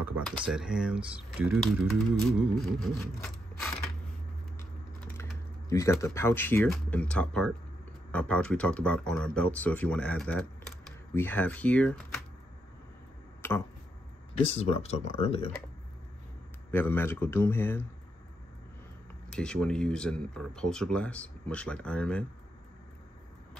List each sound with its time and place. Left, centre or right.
0.0 s speech: centre
5.7 s speech: centre
13.4 s a sound: centre
14.5 s speech: left
16.7 s speech: centre
19.3 s speech: centre